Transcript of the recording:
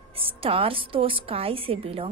Stars तो sky से belong.